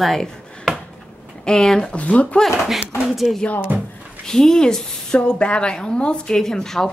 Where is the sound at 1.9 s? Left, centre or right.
Left.